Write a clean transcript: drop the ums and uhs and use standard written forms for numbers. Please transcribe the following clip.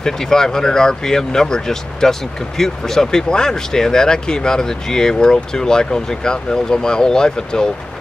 5,500 RPM number just doesn't compute for some people. I understand that. I came out of the GA world too, Lycoms and Continentals all my whole life until